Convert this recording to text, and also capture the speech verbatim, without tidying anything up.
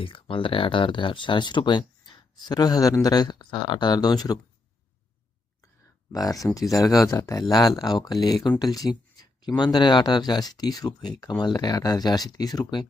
कमाल दर आहे आठ हजार चारशे रुपये. सर्वसाधारण दर आहे आठ हजार दोनशे रुपये. बाजार समिती जळगाव जात आहे लाल. आवक आली एक क्विंटलची. किमान दर आहे आठ हजार चारशे तीस रुपये. कमाल दर आहे आठ हजार चारशे तीस रुपये.